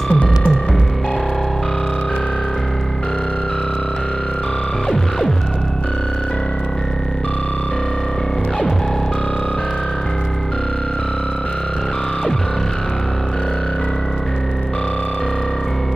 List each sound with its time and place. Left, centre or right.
0.1 s music: left